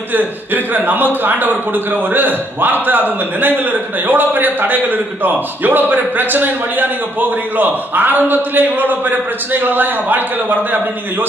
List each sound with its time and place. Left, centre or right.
0.1 s a man's voice: right